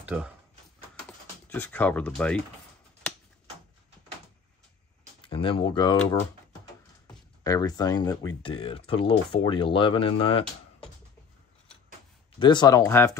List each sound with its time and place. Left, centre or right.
0.0 s speech: centre
1.5 s speech: centre
5.2 s speech: centre
7.4 s speech: centre
12.4 s speech: centre